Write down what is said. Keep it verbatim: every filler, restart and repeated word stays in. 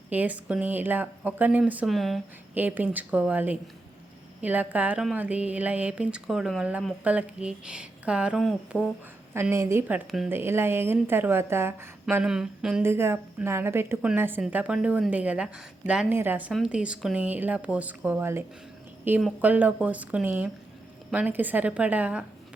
వేసుకుని ఇలా ఒక నిమిషము వేపించుకోవాలి. ఇలా కారం అది ఇలా వేపించుకోవడం వల్ల ముక్కలకి కారం ఉప్పు అనేది పడుతుంది. ఇలా వేగిన తర్వాత మనం ముందుగా నానబెట్టుకున్న చింతపండు ఉంది కదా, దాన్ని రసం తీసుకుని ఇలా పోసుకోవాలి. ఈ ముక్కల్లో పోసుకుని మనకి సరిపడా.